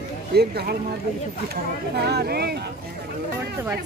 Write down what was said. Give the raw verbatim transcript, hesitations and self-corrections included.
एक डहाड़ मार दे। हाँ रे।